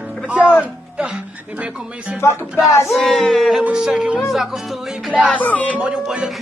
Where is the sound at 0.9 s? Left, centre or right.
Centre.